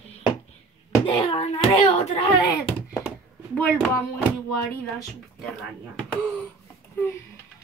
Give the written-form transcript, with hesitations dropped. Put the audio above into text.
¡Te ganaré otra vez! Vuelvo a mi guarida subterránea.